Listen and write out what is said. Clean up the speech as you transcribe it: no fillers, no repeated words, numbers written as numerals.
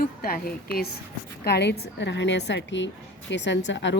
आहे. केस काळेच राहण्यासाठी, केसांचं आरोग्य.